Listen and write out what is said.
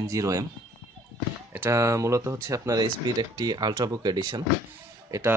0M। এটা মূলত হচ্ছে আপনার এইচপির একটি আলট্রাবুক এডিশন। এটা